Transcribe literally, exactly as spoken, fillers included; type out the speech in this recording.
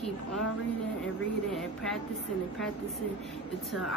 Keep on reading and reading and practicing and practicing until